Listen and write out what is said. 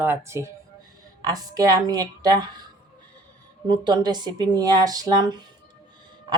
আছি। আজকে আমি একটা নতুন রেসিপি নিয়ে আসলাম।